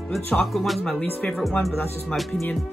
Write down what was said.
The chocolate one's my least favorite one, but that's just my opinion.